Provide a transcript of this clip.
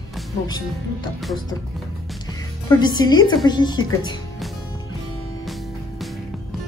В общем, ну так просто повеселиться, похихикать.